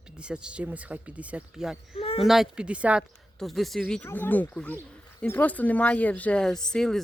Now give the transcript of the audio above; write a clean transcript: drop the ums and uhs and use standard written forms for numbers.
50 з чимось, хай 55. Ну навіть 50, то ви уявіть внукові. Він просто не має вже сили.